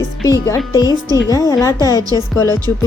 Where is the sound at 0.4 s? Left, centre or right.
Centre.